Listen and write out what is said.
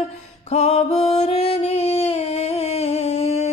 খবর নিয়ে।